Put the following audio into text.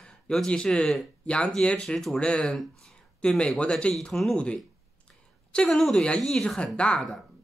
尤其是杨洁篪主任对美国的这一通怒怼，这个怒怼啊，意义是很大的。